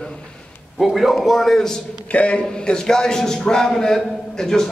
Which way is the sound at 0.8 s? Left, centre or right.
Centre.